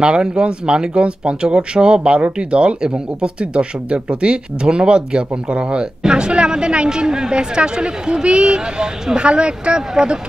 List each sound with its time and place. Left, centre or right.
0.0 s speech: right
6.9 s speech: right